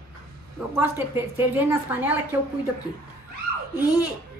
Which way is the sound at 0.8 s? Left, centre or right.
Centre.